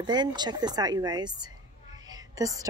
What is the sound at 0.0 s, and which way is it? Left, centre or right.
A woman's voice, centre.